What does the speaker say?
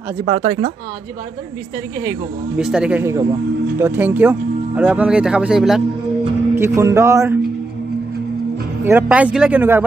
আজি 12 তাৰিখ ন? আজি 12 তাৰিখ, 20 তাৰিখে শেষ হ'ব। 20 তাৰিখে শেষ হ'ব। তো thank you. আৰু আপোনালোকে দেখা পাইছে এইবিলাক কি সুন্দৰ। এইবিলাক প্ৰাইচবিলাক কেনেকুৱা?